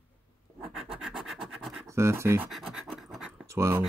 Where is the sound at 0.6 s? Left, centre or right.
Centre.